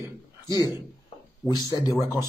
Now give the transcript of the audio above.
Here, we set the record.